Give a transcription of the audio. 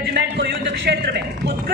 Regiment को युद्ध क्षेत्र में।